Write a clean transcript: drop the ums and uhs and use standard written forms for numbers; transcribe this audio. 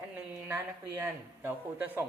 อันนึงนะนักเรียน เดี๋ยวครูจะส่ง